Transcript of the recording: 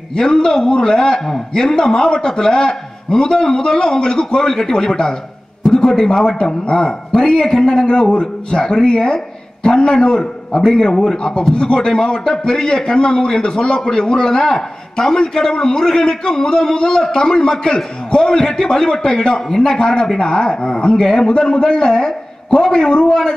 எந்த ஊர்ல எந்த மாவட்டத்துல முதல் முதல்ல உங்களுக்கு கோவில் கட்டி வழிபட்டாங்க? புதுக்கோட்டை மாவட்டம் பெரிய கண்ணனுங்கிற ஊர். பெரிய கண்ணனூர் அப்படிங்கிற ஊர். அப்ப புதுக்கோட்டை மாவட்டம் பெரிய கண்ணனூர் என்று சொல்லக்கூடிய ஊர்ல தான் தமிழ் கடவுள் முருகனுக்கு முதல் முதல்ல தமிழ் மக்கள் கோவில் கட்டி வழிபட்ட இடம். என்ன காரணம் அப்படின்னா, அங்க முதல் முதல்ல கோவில் உருவானது.